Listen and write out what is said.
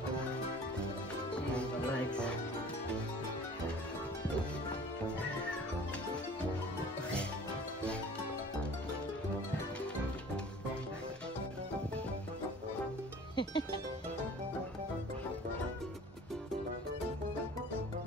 Jeez, my legs.